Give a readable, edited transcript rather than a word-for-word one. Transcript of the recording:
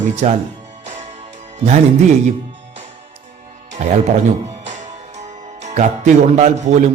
ശ്രമിച്ചാൽ ഞാൻ എന്തു ചെയ്യും? അയാൾ പറഞ്ഞു, കത്തി കൊണ്ടാൽ പോലും.